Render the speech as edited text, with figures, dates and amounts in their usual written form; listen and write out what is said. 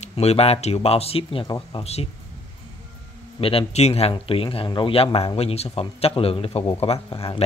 13 triệu bao ship nha các bác, bao ship. Bên em chuyên hàng tuyển, hàng đấu giá mạng với những sản phẩm chất lượng để phục vụ các bác, hàng.